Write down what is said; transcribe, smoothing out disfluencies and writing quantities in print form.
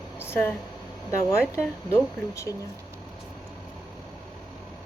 Все, давайте до включення.